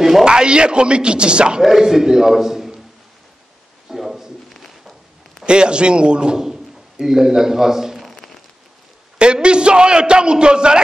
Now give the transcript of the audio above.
Aye komikitisa. Et il s'était rabaissé. E azwi ngolu. Et il a eu la grâce. E biso oyo ntango tozalaki.